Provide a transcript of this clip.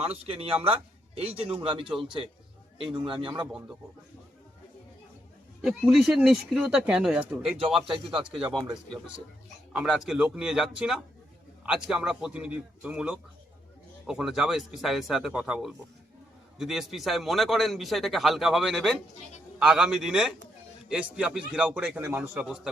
মানুষকে নিয়ে আমরা এই যে নোংরামি চলছে, এই নোংরামি আমরা বন্ধ করব। এ পুলিশের নিষ্ক্রিয়তা কেন এত? এই জবাব চাইতে তো আজকে যাবো আমরা এসপি অফিসে। আমরা আজকে লোক নিয়ে যাচ্ছি না, আজকে আমরা প্রতিনিধিত্বমূলক ওখানে যাবো, এসপি সাহেবের সাথে কথা বলবো। যদি এসপি সাহেব মনে করেন বিষয়টাকে হালকাভাবে নেবেন, আগামী দিনে এসপি অফিস ঘেরাও করে এখানে মানুষরা বসতে।